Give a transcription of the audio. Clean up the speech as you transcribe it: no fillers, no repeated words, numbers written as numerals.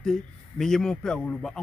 Te, mais ye moko mpe akoloba.